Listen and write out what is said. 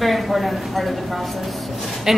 Very important part of the process. And